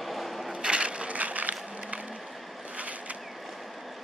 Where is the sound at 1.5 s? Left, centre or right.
Right.